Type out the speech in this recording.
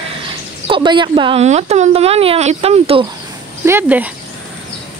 Kok banyak banget teman-teman yang hitam tuh. Lihat deh.